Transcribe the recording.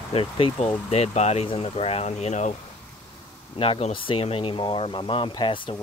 There's people, dead bodies in the ground, you know, not going to see them anymore. My mom passed away.